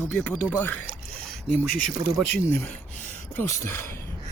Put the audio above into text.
Tobie podoba, nie musi się podobać innym. Proste.